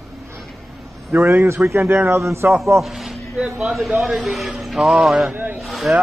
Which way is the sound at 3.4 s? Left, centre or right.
Centre.